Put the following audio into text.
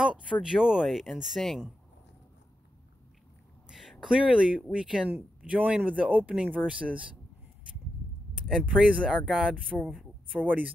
Shout for joy and sing. Clearly, we can join with the opening verses and praise our God for what he's